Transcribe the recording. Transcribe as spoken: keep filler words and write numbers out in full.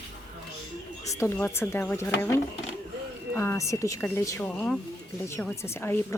сто двадцять дев'ять гривень. А сіточка для чого? Для чого це? А її просто.